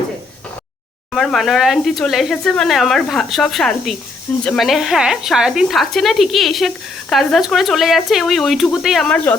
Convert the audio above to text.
আমার মানোয়ারা আন্টি চলে এসেছে, মানে আমার সব শান্তি। মানে হ্যাঁ, সারাদিন থাকছে না ঠিকই, এসে কাজ টাজ করে চলে যাচ্ছে, ওইটুকুতেই আমার।